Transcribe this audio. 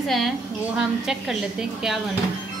हैं वो हम चेक कर लेते हैं कि क्या बना है।